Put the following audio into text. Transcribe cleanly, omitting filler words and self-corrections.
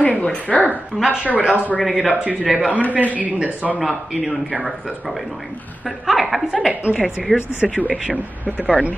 He was like, sure. I'm not sure what else we're going to get up to today, but I'm going to finish eating this so I'm not eating on camera because that's probably annoying. But hi, happy Sunday. Here's the situation with the garden.